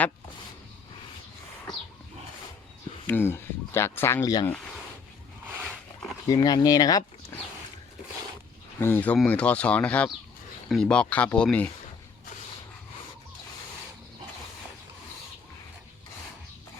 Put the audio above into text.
นี่จากสร้างเลียง ทีมงานไงนะครับ นี่สมมือทอสองนะครับ นี่บอกครับผมนี่